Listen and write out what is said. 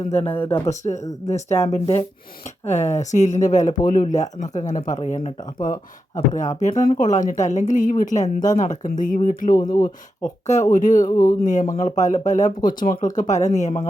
എന്താണ് റബ്ബർ സ്റ്റാമ്പിന്റെ സീലിന്റെ വില പോലും ഇല്ല എന്നൊക്കെ ഇങ്ങനെ പറയണം കേട്ടോ. അപ്പോൾ രാബിയേട്ടനെ കൊള്ളാഞ്ഞിട്ട് അല്ലെങ്കിൽ ഈ വീട്ടിൽ എന്താ നടക്കുന്നത്, ഈ വീട്ടിൽ ഒക്കെ ഒരു നിയമങ്ങൾ, പല പല കൊച്ചുമക്കൾക്ക് പല നിയമങ്ങൾ.